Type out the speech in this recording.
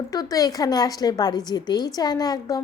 ছোট্ট তো এখানে আসলে বাড়ি যেতেই চায় না একদম।